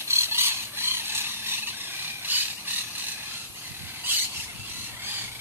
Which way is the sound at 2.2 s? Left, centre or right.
Right.